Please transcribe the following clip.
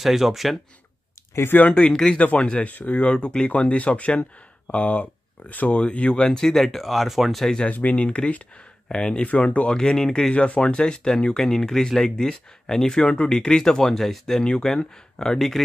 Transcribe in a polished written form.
Size option. If you want to increase the font size, you have to click on this option. So you can see that our font size has been increased. And if you want to again increase your font size, then you can increase like this. And if you want to decrease the font size, then you can decrease.